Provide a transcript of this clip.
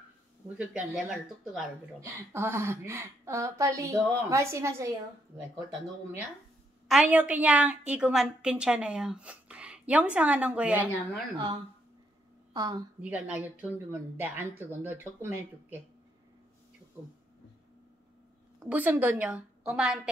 무섭게 내 말을 똑똑 알아들어봐. 빨리 너. 말씀하세요. 왜 거기다 녹음이야? 아니요, 그냥 이거만 괜찮아요. 영상 하는 거야. 왜냐면 네가 나한테 돈 주면 내 안 쓰고 너 적금 해줄게. 적금. 무슨 돈요? 엄마한테.